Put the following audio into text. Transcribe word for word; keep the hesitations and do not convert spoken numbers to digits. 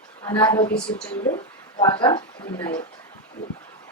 అనారోగ్య సూచనలు బాగా ఉన్నాయి.